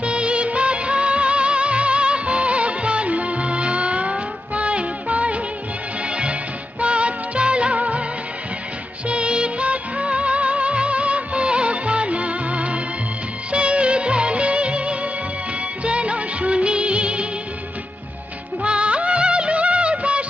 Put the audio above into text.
সেই কথা হোক বলা, পায়ে পায়ে পথ চলা, সেই কথা হোক বলা, সেই ধ্বনি যেন শুনি। ভালোবাসা।